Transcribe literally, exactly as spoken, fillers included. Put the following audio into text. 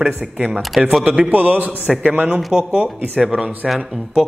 Se quema. El fototipo dos se queman un poco y se broncean un poco.